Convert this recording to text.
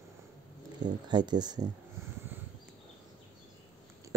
কেউ খাইতেছে।